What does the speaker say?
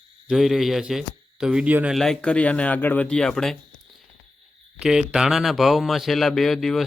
જોઈ રહ્યા છે. તો વિડીયોને લાઇક કરી અને આગળ વધીએ આપણે કે ધાણાના ભાવમાં છેલ્લા 2 દિવસ.